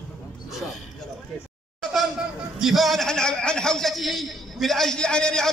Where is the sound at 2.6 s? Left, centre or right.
Centre.